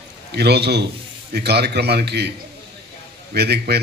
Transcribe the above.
ఈరోజు ఈ కార్యక్రమానికి వేదికపై.